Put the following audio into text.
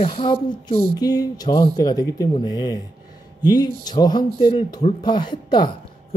하부 쪽이 저항대가 되기 때문에 이 저항대를 돌파했다.